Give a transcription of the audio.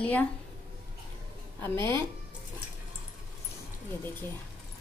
लिया। अब मैं ये देखिए।